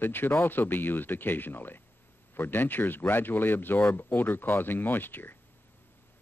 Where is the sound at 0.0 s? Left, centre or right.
Left.